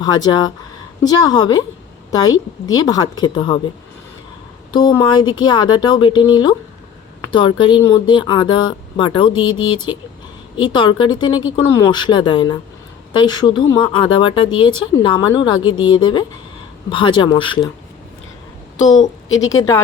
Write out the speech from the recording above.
ভাজা যা হবে তাই দিয়ে ভাত খেতে হবে। তো মা এদিকে আদাটাও বেটে নিল, তরকারির মধ্যে আদা বাটাও দিয়ে দিয়েছে। এই তরকারিতে নাকি কোনো মশলা দেয় না, তাই শুধু মা আদা বাটা দিয়েছে, নামানোর আগে দিয়ে দেবে ভাজা মশলা। তো এদিকে ডাল।